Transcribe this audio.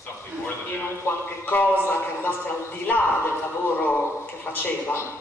Something more than that. In Un qualche cosa che andasse al di là del lavoro che faceva.